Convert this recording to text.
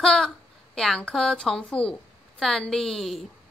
两颗重复站立。